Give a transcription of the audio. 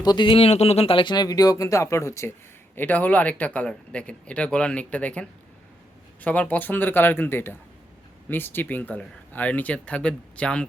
প্রতিদিনই নতুন নতুন কালেকশনের ভিডিও কিন্তু আপলোড হচ্ছে। এটা হলো আরেকটা কালার, দেখেন এটা গলার নেকটা দেখেন, সবার পছন্দের কালার কিন্তু এটা, মিষ্টি পিঙ্ক কালার। আর নিচে থাকবে জাম।